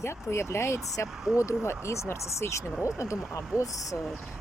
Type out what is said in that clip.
Як проявляється подруга із нарцисичним розладом або з